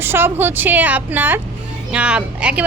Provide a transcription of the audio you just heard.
সব হচ্ছে আপনার একেবারে।